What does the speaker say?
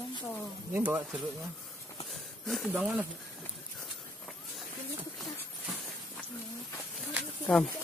Ini bawa jeruknya. Ini timbang mana, Bu? Come.